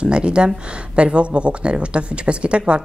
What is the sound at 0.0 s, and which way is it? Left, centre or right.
Speech, right.